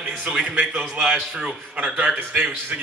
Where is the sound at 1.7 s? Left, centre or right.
Right.